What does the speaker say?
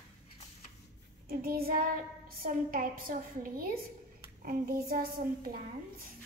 These are some types of leaves and these are some plants.